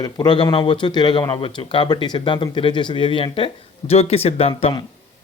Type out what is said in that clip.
పురోగమనం అవ్వచ్చు, తిరోగమనం అవ్వచ్చు. కాబట్టి ఈ సిద్ధాంతం తెలియజేసేది ఏది అంటే జోక్య సిద్ధాంతం.